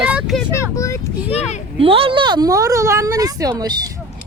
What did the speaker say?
Köpek balığı. Mor olandan istiyormuş.